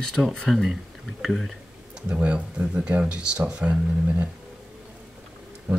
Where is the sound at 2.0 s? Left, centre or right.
Centre.